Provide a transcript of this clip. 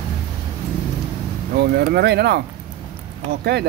Oh, meron na rin, ano? Okay.